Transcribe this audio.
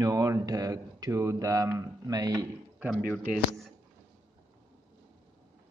Node to my computers.